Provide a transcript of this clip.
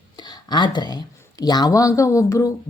ಆದರೆ ಯಾವಾಗ ಒಬ್ಬರು.